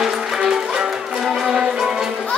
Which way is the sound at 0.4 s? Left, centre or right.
Right.